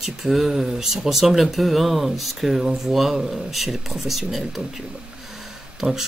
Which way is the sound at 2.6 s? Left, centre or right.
Centre.